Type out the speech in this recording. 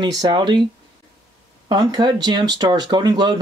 Saldi. Uncut Gems stars Golden Globe